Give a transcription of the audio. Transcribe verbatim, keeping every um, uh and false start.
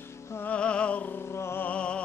Heran.